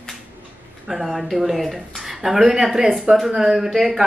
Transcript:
ആണോ? അടിപൊളിയായിട്ട്. നമ്മൾ പിന്നെ അത്ര എക്സ്പേർട്ട് ഒന്നും മറ്റേ.